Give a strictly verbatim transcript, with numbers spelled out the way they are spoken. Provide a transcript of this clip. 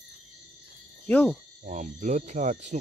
Yo. One blood clot snook.